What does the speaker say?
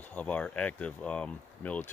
Of our active military.